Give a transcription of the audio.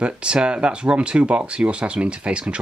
But that's ROM Toolbox. You also have some interface control.